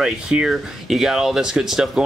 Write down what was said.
Right here, you got all this good stuff going.